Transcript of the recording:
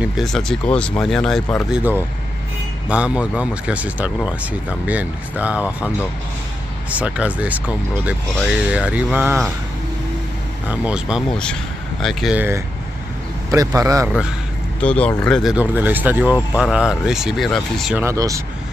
Limpieza, chicos, mañana hay partido. Vamos, vamos, que hace esta grúa así también. Está bajando sacas de escombro de por ahí de arriba. Vamos, vamos. Hay que preparar todo alrededor del estadio para recibir aficionados.